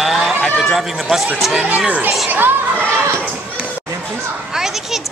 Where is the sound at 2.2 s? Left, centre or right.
Right.